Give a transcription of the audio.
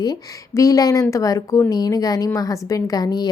వీలైనంత వరకు నేను కానీ మా హస్బెండ్ కానీ.